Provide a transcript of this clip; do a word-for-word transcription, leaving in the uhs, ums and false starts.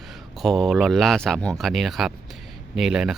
โคโรลล่าสามห่วงคันนี้นะครับ นี่เลยนะ